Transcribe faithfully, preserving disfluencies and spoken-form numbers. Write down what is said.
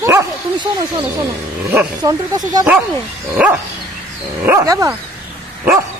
তুমি শোনো শোনো শোনো, সন্টুর কাছে যাবা তুমি? যাবা?